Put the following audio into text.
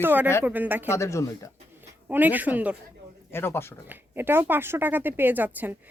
Order করবেন, দেখেন তাদের জন্য এটা অনেক সুন্দর। এটাও 500 টাকা। এটাও 500 টাকাতে পেয়ে যাচ্ছেন।